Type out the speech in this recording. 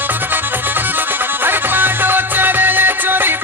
अरे पाडो चरे छोरी।